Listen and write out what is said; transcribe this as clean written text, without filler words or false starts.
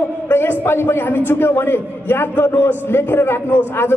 र यसपालि पनि हामी चुक्यौँ भने याद गर्नुहोस्, लेखेर राख्नुहोस्। आज।